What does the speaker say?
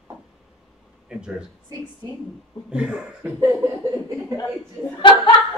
In Jersey. 16. It's just.